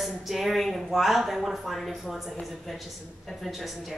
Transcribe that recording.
And daring and wild. They want to find an influencer who's adventurous and daring.